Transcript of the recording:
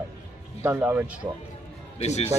Don't let our edge drop. This is.